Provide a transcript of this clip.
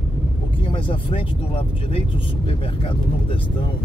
Um pouquinho mais à frente, do lado direito, o supermercado Nordestão.